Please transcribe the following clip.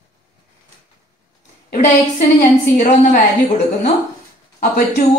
ഇവിടെ എക്സിന് ഞാൻ 0 എന്ന വാല്യൂ കൊടുക്കുന്നു. അപ്പൊ 2.